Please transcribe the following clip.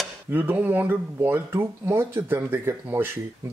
You don't want to boil too much, then they get mushy.